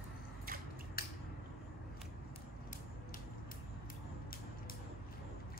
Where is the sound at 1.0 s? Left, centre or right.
Left.